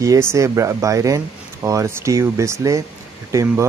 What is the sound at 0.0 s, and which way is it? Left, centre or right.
Speech, centre.